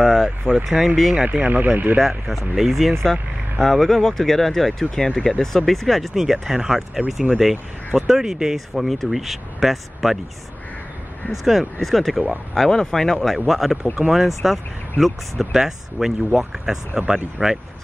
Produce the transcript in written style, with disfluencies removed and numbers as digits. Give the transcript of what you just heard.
But for the time being, I think I'm not going to do that because I'm lazy and stuff. We're going to walk together until like 2 km to get this. So basically, I just need to get 10 hearts every single day for 30 days for me to reach best buddies. It's gonna take a while. I want to find out like what other Pokemon and stuff looks the best when you walk as a buddy, right?